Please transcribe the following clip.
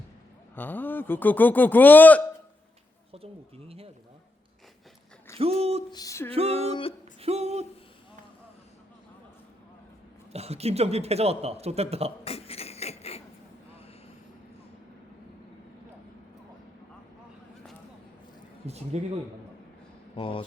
아, good good good good good. 허정무 비닝 해야 되나? 슛! 슛! 슛! 아, 김정빈 패자 왔다. 좆됐다. 이 진격의 거인 맞나? 어.